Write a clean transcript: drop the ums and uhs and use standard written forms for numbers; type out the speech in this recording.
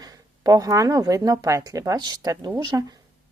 Погано видно петлі, бачите, дуже.